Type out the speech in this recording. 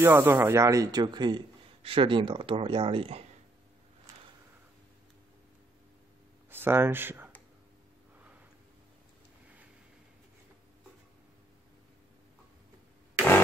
需要多少压力就可以设定到多少压力。30。